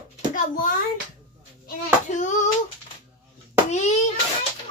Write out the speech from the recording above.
I got 1, 2, 3.